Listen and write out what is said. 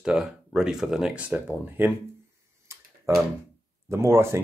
Ready for the next step on him. The more I think